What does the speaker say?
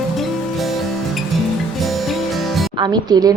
আমি তেলের